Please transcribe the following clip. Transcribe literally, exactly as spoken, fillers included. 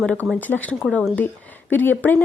మరొక మంచి లక్షణం కూడా ఉంది. వీరు ఎప్పుడైనా.